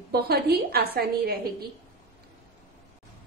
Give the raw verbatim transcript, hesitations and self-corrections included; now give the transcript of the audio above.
बहुत ही आसानी रहेगी।